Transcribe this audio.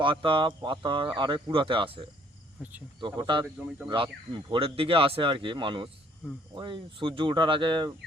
পাতা পাতা আরে কুড়াতে আসে। আচ্ছা। তো হঠাৎ রাত ভোরের দিকে আসে আর কি মানুষ, ওই সূর্য ওঠার আগে।